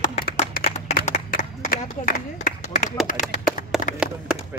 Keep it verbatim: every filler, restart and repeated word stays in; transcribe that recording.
Clap कर दीजिए।